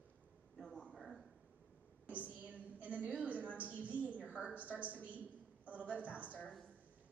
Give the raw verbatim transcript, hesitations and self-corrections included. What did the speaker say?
No longer. You've seen in the news and on T V, and your heart starts to beat a little bit faster.